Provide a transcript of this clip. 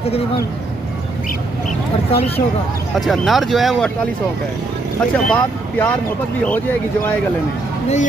तकरीबन 4800 का। अच्छा, नर जो है वो 4800 का है। अच्छा, बात प्यार मोहब्बत भी हो जाएगी जो आएगा लेने? नहीं।